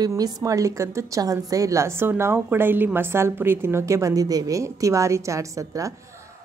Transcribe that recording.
Miss ಮಾಡಲಿಕ್ಕಂತೂ ಚಾನ್ಸೇ ಇಲ್ಲ. So ನಾವು ಕೂಡ ಇಲ್ಲಿ ಮಸಾಲೆ ಪುರಿ ತಿನ್ನೋಕ್ಕೆ ಬಂದಿದ್ದೇವೆ ತಿವಾರಿ ಚಾಟ್ಸ್ ಹತ್ರ.